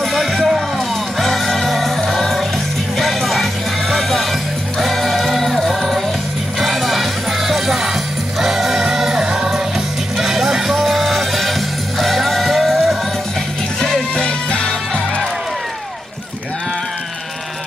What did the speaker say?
もう一丁。